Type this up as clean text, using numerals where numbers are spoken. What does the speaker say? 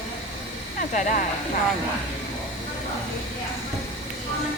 น่าจะได้ ได้ค่ะ